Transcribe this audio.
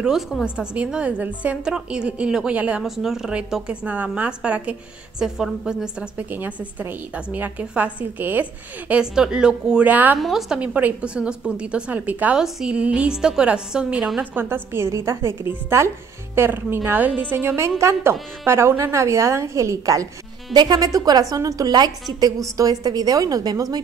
Cruz, como estás viendo desde el centro, y luego ya le damos unos retoques nada más para que se formen pues nuestras pequeñas estrellitas. Mira qué fácil que es. Esto lo curamos, también por ahí puse unos puntitos salpicados y listo, corazón. Mira, unas cuantas piedritas de cristal. Terminado el diseño, me encantó para una Navidad angelical. Déjame tu corazón o tu like si te gustó este video y nos vemos muy